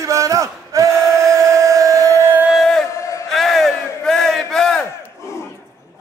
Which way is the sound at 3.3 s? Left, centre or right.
Centre.